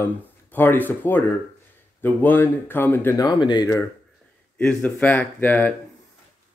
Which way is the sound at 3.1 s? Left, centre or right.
Left.